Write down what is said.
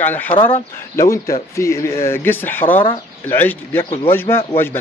عن الحرارة، لو انت في جس الحرارة العجل بياكل وجبة وجبة.